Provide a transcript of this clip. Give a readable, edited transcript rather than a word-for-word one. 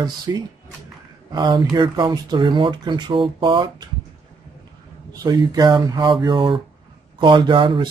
See, and here comes the remote control part, so you can have your call done.